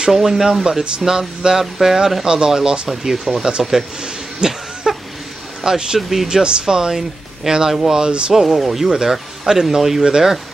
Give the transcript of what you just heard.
Trolling them, but it's not that bad, although I lost my vehicle, but that's okay. I should be just fine, and I was... Whoa, whoa, whoa, you were there. I didn't know you were there.